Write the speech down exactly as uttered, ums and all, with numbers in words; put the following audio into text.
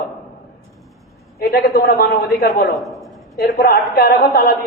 এটাকে তোমরা মানবাধিকার বলো। এরপর আটকে রাখো, তালা দিয়ে।